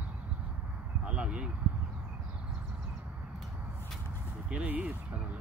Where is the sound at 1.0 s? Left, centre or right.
Centre.